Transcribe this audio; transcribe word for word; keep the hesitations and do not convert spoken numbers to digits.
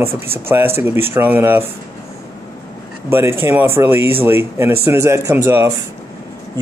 If a piece of plastic would be strong enough, but it came off really easily, and as soon as that comes off,